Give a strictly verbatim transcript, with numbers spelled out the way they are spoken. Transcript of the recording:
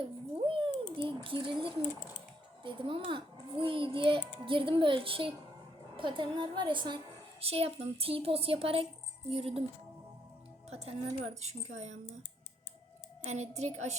Vuy diye girilir mi dedim ama vuy diye girdim, böyle şey patenler var ya, sen şey yaptım, T-pose yaparak yürüdüm. Patenler vardı çünkü ayağımda. Yani direkt aşağı.